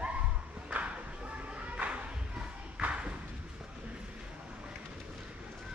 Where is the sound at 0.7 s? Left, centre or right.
Right.